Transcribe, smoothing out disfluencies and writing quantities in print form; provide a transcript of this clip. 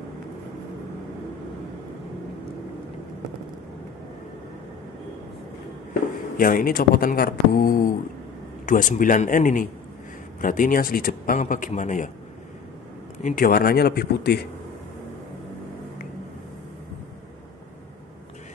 Yang ini copotan karbu 29N ini. Berarti ini asli Jepang apa gimana ya? Ini dia warnanya lebih putih.